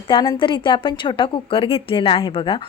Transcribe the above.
त्यानंतर इथे आपण छोटा कुकर घेतलेला आहे बघा.